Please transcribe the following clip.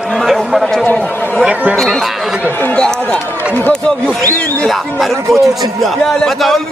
Ungaka because of you feel lifting. I don't go to gym, yeah. But I